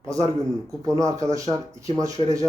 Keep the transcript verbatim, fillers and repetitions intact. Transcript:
Pazar gününün kuponu arkadaşlar, iki maç vereceğim.